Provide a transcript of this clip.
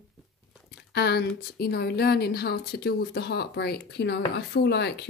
And, you know, learning how to deal with the heartbreak. You know, I feel like